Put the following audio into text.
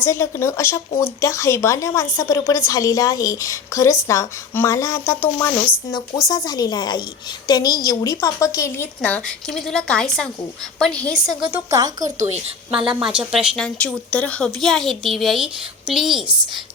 माझं लग्न अशा कोणत्या हैवान माणसाबरोबर झालेलं आहे? खरंच ना, मला आता तो माणूस नकोसा झालेला आहे आई. त्याने एवढी पापं केली आहेत ना की मी तुला काय सांगू. पण हे सगळं तो का करतोय? मला माझ्या प्रश्नांची उत्तरं हवी आहेत देवी आई, प्लीज.